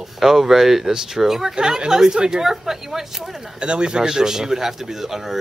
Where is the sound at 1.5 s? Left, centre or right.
Right.